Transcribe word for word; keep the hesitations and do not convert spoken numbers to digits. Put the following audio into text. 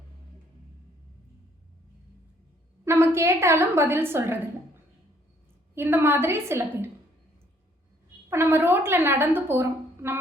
நம்ம கேட்டாலும் பதில் சொல்கிறதில்ல. இந்த மாதிரி சில பேர். இப்போ நம்ம ரோட்டில் நடந்து போகிறோம். நம்ம.